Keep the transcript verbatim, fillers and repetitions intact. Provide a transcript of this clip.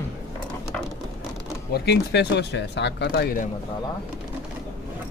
Working space ಅಷ್ಟೇ ಸಖತ್ತಾಗಿದೆ ಮಾತ್ರ ಅಲ್ಲ.